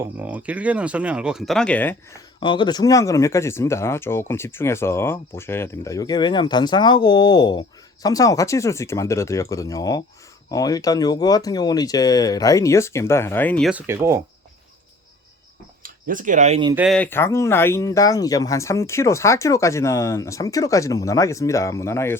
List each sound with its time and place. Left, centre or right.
0.0 s speech: centre
2.4 s speech: centre
15.8 s speech: right
16.7 s speech: centre